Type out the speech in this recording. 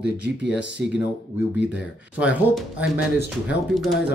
The GPS signal will be there. So I hope I managed to help you guys.